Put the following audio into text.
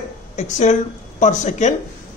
Exhaled per second.